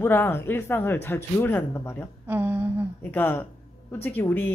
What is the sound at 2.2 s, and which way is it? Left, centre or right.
Speech, centre.